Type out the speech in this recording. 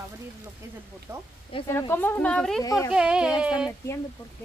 Abrir lo que es el botón. Pero ¿cómo se me va a abrir? Porque ella está metiendo, porque.